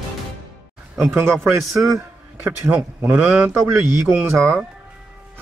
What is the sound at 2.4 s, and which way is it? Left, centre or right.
Speech, right.